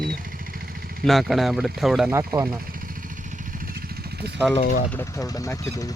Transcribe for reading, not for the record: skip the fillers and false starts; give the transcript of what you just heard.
ના કણે આપણે થવડા નાખવાના. તો ચાલો, હવે આપણે થવડા નાખી દઈએ.